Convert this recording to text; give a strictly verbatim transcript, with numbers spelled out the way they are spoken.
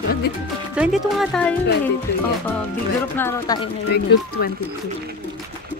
twenty-two nga tayo eh. twenty-two, yeah. Oo, big group nga raw tayo ngayon. Big group twenty-two.